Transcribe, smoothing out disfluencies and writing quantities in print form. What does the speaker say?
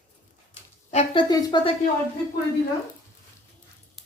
একটা তেজপাতাকে অর্ধেক করে দিলাম।